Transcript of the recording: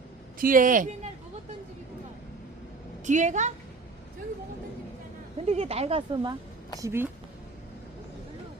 뒤에. 옛날 먹었던 집이구만. 뒤에가? 저기 먹었던 집이잖아. 근데 이게 낡았어, 막. 집이.